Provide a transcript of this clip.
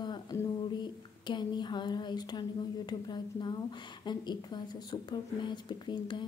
Nori Kanehara is trending on YouTube right now, and it was a superb match between them.